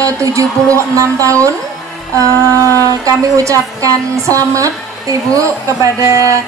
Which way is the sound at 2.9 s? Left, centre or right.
Right.